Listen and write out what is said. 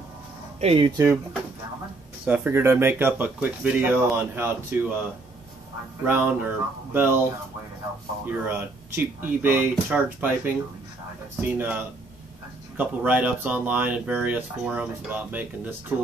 Hey YouTube. So I figured I'd make up a quick video on how to round or bell your cheap eBay charge piping. I've seen a couple write-ups online in various forums about making this tool.